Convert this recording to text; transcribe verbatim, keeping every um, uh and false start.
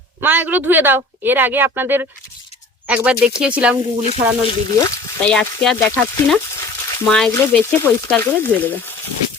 মা এগুলো ধুয়ে দাও। এর আগে আপনাদের একবার দেখিয়েছিলাম গুগলি ছড়ানোর ভিডিও, তাই আজকে আর দেখাচ্ছি না। মা এগুলো বেছে পরিষ্কার করে ধুয়ে দেবে।